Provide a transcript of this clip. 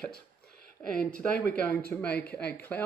Kit. And today we're going to make a cloud.